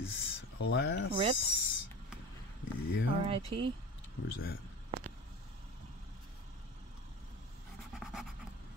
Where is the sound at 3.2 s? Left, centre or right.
Centre.